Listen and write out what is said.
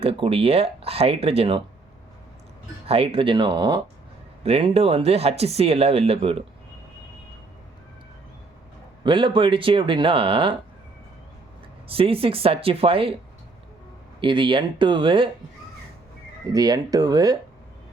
இருக்கக்கூடிய ஹைட்ரஜனும் ரெண்டும் வந்து ஹச்சிசிஎல்லாக வெளில போயிடும். வெளில போயிடுச்சு அப்படின்னா C6H5, இது N2, இது N2.